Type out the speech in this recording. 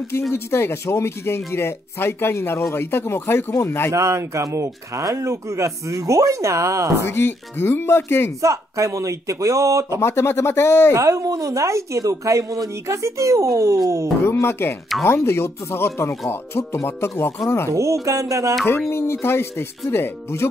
キング自体が賞味期限切れ、最下位になろうが痛くも痒くもない。なんかもう貫禄がすごいな。次、群馬県。さあ、買い物行ってこようと。待て待て待て。買うものないけど買い物に行かせてよ。群馬県、なんで4つ下がったのか、ちょっと全くわからない。同感だな。県民に対して失礼、侮辱。